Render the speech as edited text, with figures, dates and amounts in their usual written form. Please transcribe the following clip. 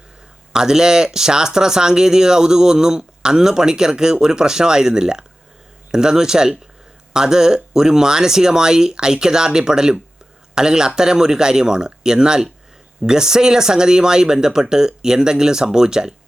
അതിലെ ശാസ്ത്ര സാങ്കേതിക കൗതുകമൊന്നും അന്ന് പണിക്കർക്ക് ഒരു പ്രശ്നമായിരുന്നില്ല. എന്താണെന്ന് വെച്ചാൽ അത് ഒരു മാനസികമായി ഐക്യദാർഢ്യപ്പെടലും അല്ലെങ്കിൽ അത്തരം ഒരു കാര്യമാണ്. എന്നാൽ ഗസയിലെ സംഗതിയുമായി ബന്ധപ്പെട്ട് എന്തെങ്കിലും സംഭവിച്ചാൽ